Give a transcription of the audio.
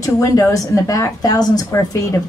Two windows in the back, 1,000 square feet of